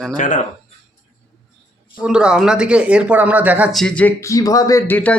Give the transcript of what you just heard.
কেন? বন্ধুরা, আপনাদেরকে এরপর আমরা দেখাচ্ছি যে কিভাবে।